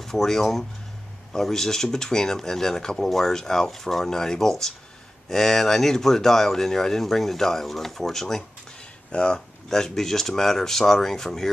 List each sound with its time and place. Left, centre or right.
0.0 s speech: centre
9.7 s speech: centre